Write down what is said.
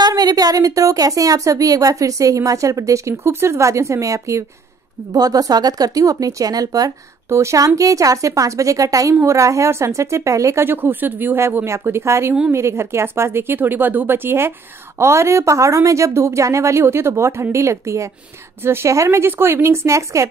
और मेरे प्यारे मित्रों, कैसे हैं आप सभी? एक बार फिर से हिमाचल प्रदेश की खूबसूरत वादियों से मैं आपकी बहुत बहुत स्वागत करती हूँ अपने चैनल पर। तो शाम के 4 से 5 बजे का टाइम हो रहा है और सनसेट से पहले का जो खूबसूरत व्यू है वो मैं आपको दिखा रही हूँ। मेरे घर के आसपास देखिए थोड़ी बहुत धूप बची है और पहाड़ों में जब धूप जाने वाली होती है तो बहुत ठंडी लगती है। तो शहर में जिसको इवनिंग स्नैक्स कहते